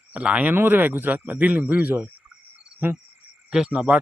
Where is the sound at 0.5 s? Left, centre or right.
Right.